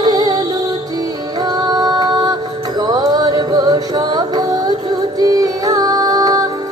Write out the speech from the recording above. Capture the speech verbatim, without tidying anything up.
লুটিয়া, গর্ব সব টুটিয়া।